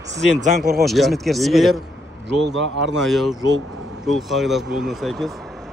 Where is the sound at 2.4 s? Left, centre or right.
Right.